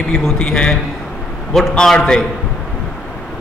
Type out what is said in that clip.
भी होती है। What are they?